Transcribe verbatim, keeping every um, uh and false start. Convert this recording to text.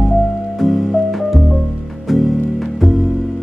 (no speech)